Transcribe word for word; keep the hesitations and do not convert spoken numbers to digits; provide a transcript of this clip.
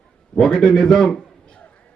ఒకటి నిజం.